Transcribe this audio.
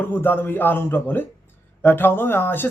ခုသားသမီးအားလုံးအတွက်ပေါ့လေ။အဲ1380